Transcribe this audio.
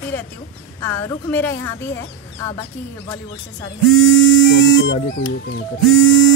रहती हूँ। रुख मेरा यहाँ भी है, बाकी बॉलीवुड से सारे। तो अभी कोई आगे कोई?